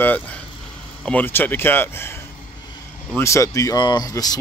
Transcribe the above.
I'm gonna check the cap, reset the switch.